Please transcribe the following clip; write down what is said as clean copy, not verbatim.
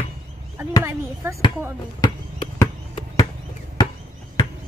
Abi mai bi first ko abi.